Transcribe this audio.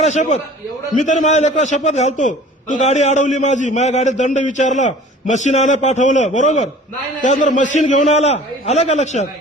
शपथ, मी तरी माझ्या लेकरा शपथ घालतो. तू गाडी अडवली माझी, माझ्या गाडीत दंड विचारला, मशीन आणा पाठवलं, बरोबर? त्यानंतर मशीन घेऊन आला, आलं का लक्षात?